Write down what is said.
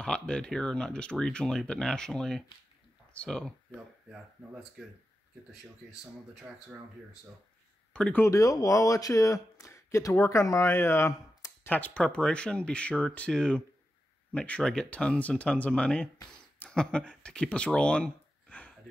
Hotbed here, not just regionally, but nationally. So. Yep. Yeah. No, that's good. Get to showcase some of the tracks around here. So pretty cool deal. Well, I'll let you get to work on my tax preparation. Be sure to make sure I get tons and tons of money to keep us rolling. I